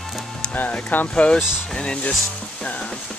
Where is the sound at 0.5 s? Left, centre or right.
Left.